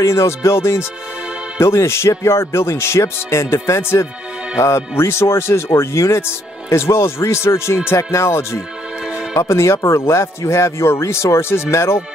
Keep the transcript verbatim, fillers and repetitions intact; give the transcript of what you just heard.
Those buildings, building a shipyard, building ships and defensive uh, resources or units, as well as researching technology. Up in the upper left, you have your resources, metal.